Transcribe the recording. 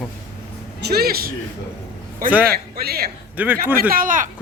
Чуєш? Олег, Олег, я Диви, курточка. питала.